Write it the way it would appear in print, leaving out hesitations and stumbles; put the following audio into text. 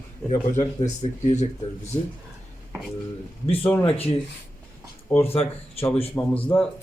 Yapacak, destekleyecekler bizi. Bir sonraki ortak çalışmamızda.